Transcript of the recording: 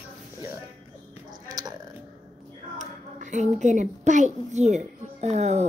I'm gonna bite you. Oh.